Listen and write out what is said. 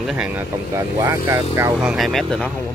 Cái hàng cồng kềnh quá cao hơn 2 mét thì nó không.